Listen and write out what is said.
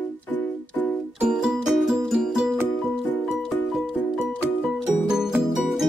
(no speech)